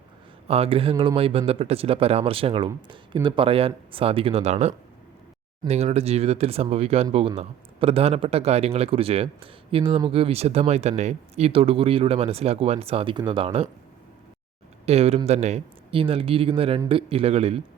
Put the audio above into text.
ആഗ്രഹങ്ങളുമായി ബന്ധപ്പെട്ട ചില പരാമർശങ്ങളും ഇന്ന് പറയാൻ സാധിക്കുന്നതാണ്. നിങ്ങളുടെ ജീവിതത്തിൽ സംഭവിക്കാൻ പോകുന്ന പ്രധാനപ്പെട്ട കാര്യങ്ങളെക്കുറിച്ച് ഇന്ന് നമുക്ക് വിശദമായി തന്നെ ഈ തൊടുകുറിയിലൂടെ മനസ്സിലാക്കുവാൻ സാധിക്കുന്നതാണ്. ഏവരും തന്നെ ഈ നൽകിയിരിക്കുന്ന രണ്ട് ഇലകളിൽ